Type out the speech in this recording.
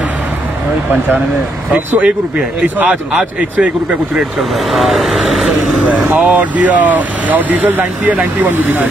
वही 95। 101 रुपये है आज। आज 101 रुपये कुछ रेट चल रहा है। हाँ, 101 रुपये है। और डीजल 90 या 91 रुपीज है।